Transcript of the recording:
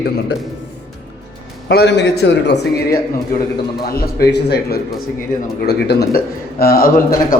കിട്ടുന്നുണ്ട്. വളരെ മികച്ച ഒരു ഡ്രസ്സിങ് ഏരിയ നമുക്കിവിടെ കിട്ടുന്നുണ്ട്. നല്ല സ്പേഷ്യസ് ആയിട്ടുള്ള ഒരു ഡ്രസ്സിങ് ഏരിയ നമുക്കിവിടെ കിട്ടുന്നുണ്ട്. അതുപോലെ തന്നെ.